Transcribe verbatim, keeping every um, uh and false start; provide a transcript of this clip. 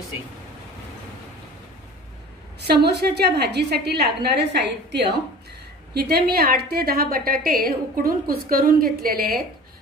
समोशाच्या भाजीसाठी लागणारं साहित्य, इथे मी आठ ते दहा बटाटे उकडून कुस्करून घेतलेले आहेत.